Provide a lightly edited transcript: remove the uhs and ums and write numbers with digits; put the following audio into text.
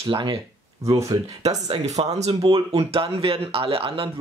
Schlange würfeln. Das ist ein Gefahrensymbol und dann werden alle anderen